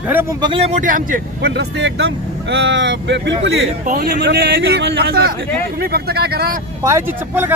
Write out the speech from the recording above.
घर बंगले मोठे आमचे, पण रस्ते एकदम बिलकुल हे. पाहुणे म्हणजे तुम्ही फक्त काय करा, पायाची चप्पल.